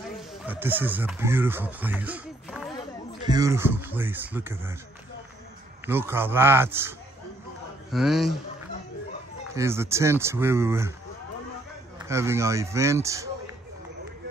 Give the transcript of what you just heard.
But this is a beautiful place. Beautiful place. Look at that. Look at that. Hey? Here's the tent where we were having our event.